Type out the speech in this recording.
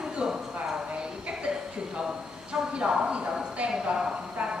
Tin tưởng vào cái cách dạy truyền thống. Trong khi đó thì giáo dục STEM đòi hỏi chúng ta.